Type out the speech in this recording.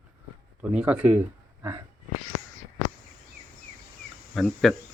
ตัวนี้ก็คือ อ่ะ เหมือนเป็น